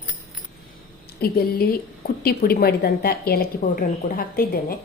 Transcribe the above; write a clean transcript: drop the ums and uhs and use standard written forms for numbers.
ಈಗ ಇಲ್ಲಿ ಕುಟ್ಟಿ ಪುಡಿ ಮಾಡಿದಂಥ ಏಲಕ್ಕಿ ಪೌಡ್ರನ್ನು ಕೂಡ ಹಾಕ್ತಾ ಇದ್ದೇನೆ.